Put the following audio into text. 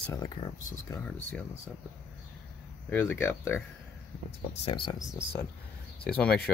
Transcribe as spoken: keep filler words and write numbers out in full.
Side of the car, so it's kinda hard to see on this side, but there is a gap there. It's about the same size as this side. So you just wanna make sure.